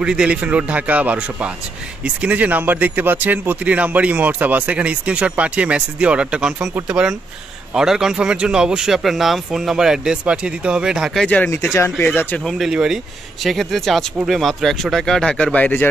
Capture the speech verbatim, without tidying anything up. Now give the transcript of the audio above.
The elephant road, Dhaka বারোশো পাঁচ। স্ক্রিনে যে নাম্বার দেখতে পাচ্ছেন প্রতিটি নাম্বারই ইমো হোয়াটসঅ্যাপ আছে, এখানে স্ক্রিনশট পাঠিয়ে মেসেজ দিয়ে অর্ডারটা কনফার্ম করতে পারেন। অর্ডার কনফার্মের জন্য অবশ্যই আপনার নাম, phone number, address পাঠিয়ে দিতে হবে। ঢাকায় যারা নিতে চান পেয়ে যাচ্ছেন হোম ডেলিভারি, সেক্ষেত্রে চার্জ পড়বে মাত্র একশো টাকা। ঢাকার বাইরে যারা